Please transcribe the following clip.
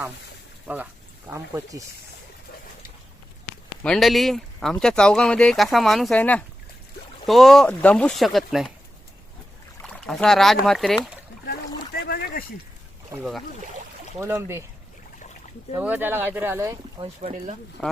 बघा. काम 25. मंडळी, आमच्या चौकामध्ये एक असा माणूस आहे ना, तो दंबूच शकत नाही, असा राज म्हात्रे. हे बघा. कोलंबी. बघा, त्याला काहीतरी आलंय वंश पाटीलला.